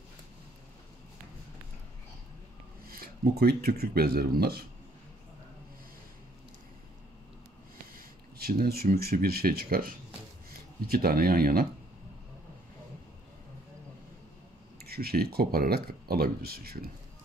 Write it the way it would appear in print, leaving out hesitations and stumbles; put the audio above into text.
Mukoid tükrük bezleri bunlar. İçinden sümüksü bir şey çıkar. İki tane yan yana. Şu şeyi kopararak alabilirsin şöyle.